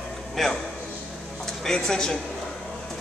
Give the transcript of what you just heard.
Now, pay attention.